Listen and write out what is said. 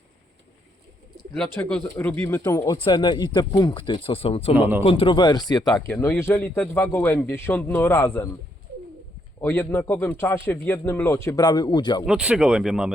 Dlaczego robimy tą ocenę i te punkty, co są, co kontrowersje takie? No jeżeli te dwa gołębie siądną razem o jednakowym czasie w jednym locie brały udział. No trzy gołębie mamy.